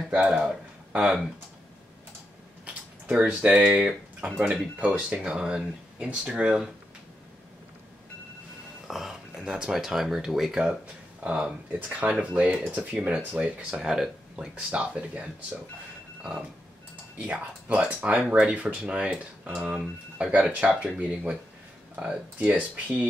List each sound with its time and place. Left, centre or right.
0.1 s speech: right
2.6 s a sound: right
3.4 s speech: centre
8.8 s speech: centre
11.2 s speech: right
14.5 s speech: right
16.2 s a sound: centre
17.2 s speech: right